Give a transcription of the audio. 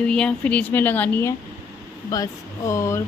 हुई है, फ्रिज में लगानी है बस। और।